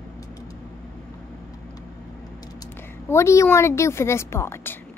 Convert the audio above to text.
What do you want to do for this part?